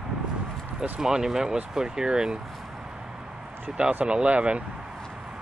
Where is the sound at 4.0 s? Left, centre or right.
Right.